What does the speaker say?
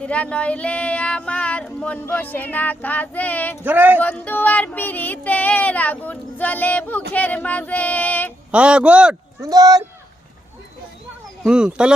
নইলে আমার মন বসে না কাজে, বন্ধু আর পিরিতের আগুন জ্বলে বুকের মাঝে। হ্যাঁ, গুড, সুন্দর। তাহলে।